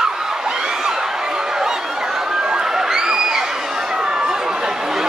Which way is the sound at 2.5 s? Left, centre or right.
Centre.